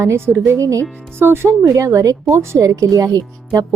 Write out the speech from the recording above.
सुर्वे हिने सोशल मीडियावर एक पोस्ट शेअर केली आहे. या.